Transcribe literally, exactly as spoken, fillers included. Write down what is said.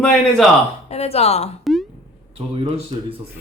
해내자. 해내자. 저도 이런 시절이 있었어요.